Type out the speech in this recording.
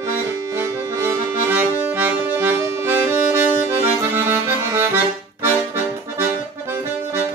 (no speech)